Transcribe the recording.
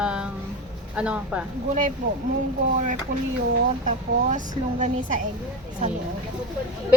Ano pa? Gulay po, munggo, repolyo, tapos longganisa egg sa loob.